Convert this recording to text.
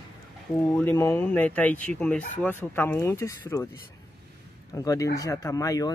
O limão, né, Tahiti começou a soltar muitas flores. Agora ele já tá maior,